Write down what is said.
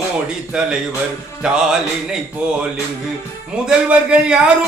மோடி தலைவர் ஸ்டாலினை போல் இங்கு முதல்வர்கள் யாரும்.